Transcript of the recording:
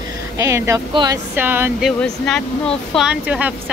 And of course, there was not no fun to have